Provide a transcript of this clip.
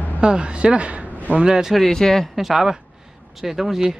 啊，行了，我们在车里先那啥吧，吃点东西。